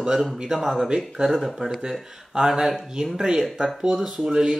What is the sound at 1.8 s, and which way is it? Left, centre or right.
Speech, centre.